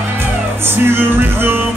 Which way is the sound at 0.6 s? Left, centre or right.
Right.